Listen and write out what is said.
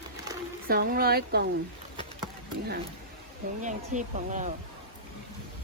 200 กล่อง นี่ค่ะ ถุงยังชีพของเรา